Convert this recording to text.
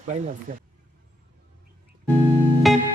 Binance.